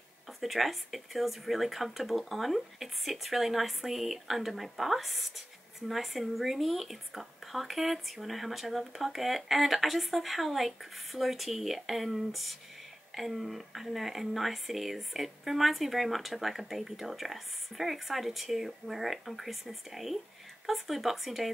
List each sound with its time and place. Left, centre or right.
0.4 s speech: centre